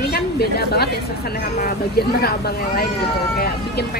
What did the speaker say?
Ini kan beda banget ya suasana sama bagian Tanah Abang yang lain gitu. Kayak bikin